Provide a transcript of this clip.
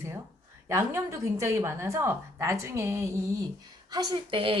양념도 굉장히 많아서 나중에 이 하실 때.